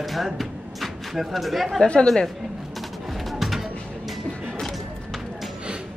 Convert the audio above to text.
Left hand. Left hand ulit. Left hand ulit.